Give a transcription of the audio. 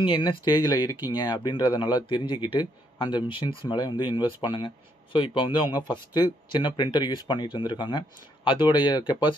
நீங்கள் என்ன ஸ்டேஜில் இருக்கீங்க அப்படின்றத நல்லா தெரிஞ்சுக்கிட்டு அந்த மிஷின்ஸ் மேலே வந்து இன்வெஸ்ட் பண்ணுங்கள். ஸோ இப்போ வந்து அவங்க ஃபஸ்ட்டு சின்ன பிரிண்டர் யூஸ் பண்ணிகிட்டு இருந்திருக்காங்க. அதோடைய கெப்பாசிட்டி.